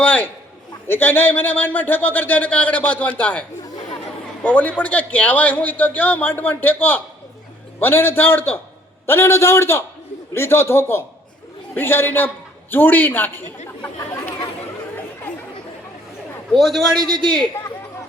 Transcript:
ભાઈ એ કઈ નહીં, મને માંડ માંડ ઠેકો કરી દે ને આગળ બાંધવાન થાય. તો ઓલી પણ કે કહેવાય હું ઈ તો કયો માંડ માંડ ઠેકો, મને નથી આવડતો, તને નથી આવડતો. લીધો ધોકો, બિચારીને જોડી નાખી, ઓજવાડી દીધી.